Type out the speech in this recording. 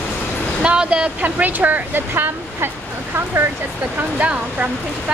Now the temperature, the time counter just count down from 25.